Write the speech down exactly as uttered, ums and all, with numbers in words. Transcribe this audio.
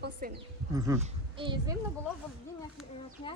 Сина. Угу. І зимно було володіння князя.